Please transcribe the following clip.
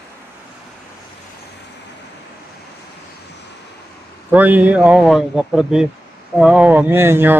Koji ovo ovo mijenjao.